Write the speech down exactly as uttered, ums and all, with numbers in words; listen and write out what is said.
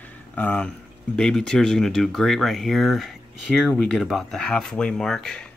Um, baby tears are gonna do great right here. Here we get about the halfway mark.